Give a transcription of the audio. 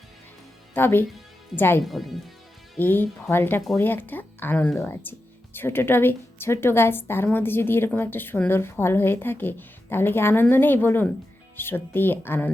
তবে যাই বলুন, এই ফলটা করে একটা আনন্দ আছে। ছোটো টবে ছোট্ট গাছ, তার মধ্যে যদি এরকম একটা সুন্দর ফল হয়ে থাকে তাহলে কি আনন্দ নেই বলুন? সত্যিই আনন্দ।